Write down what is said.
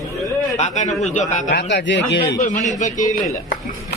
કાકાને પૂછજો, કાકા. કાકા જે કે. મનીષભાઈ કે લઈ લે.